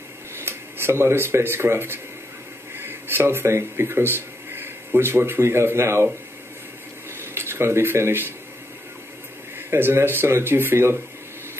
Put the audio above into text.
Some other spacecraft, something, because with what we have now, it's going to be finished. As an astronaut, you feel